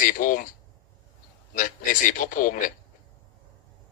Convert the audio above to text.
สี่ภูมิ นะในสี่ภพภูมิเนี่ย